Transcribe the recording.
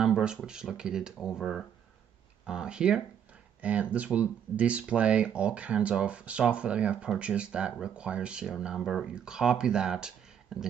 Numbers, which is located over here. And this will display all kinds of software that you have purchased that requires serial number. You copy that and then